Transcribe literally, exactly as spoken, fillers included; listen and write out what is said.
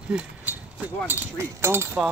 To go on the street. Don't fall.